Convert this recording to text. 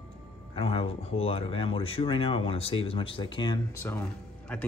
I don't have a whole lot of ammo to shoot right now. I want to save as much as I can, so I think.